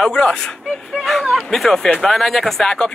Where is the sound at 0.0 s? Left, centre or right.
Centre.